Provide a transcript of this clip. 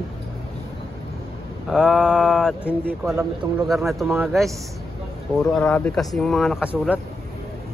At hindi ko alam itong lugar na ito, mga guys. Puro Arabic kasi yung mga nakasulat.